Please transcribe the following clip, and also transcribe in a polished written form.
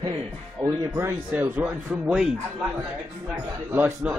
All your brain cells rotten from weed. Life's not.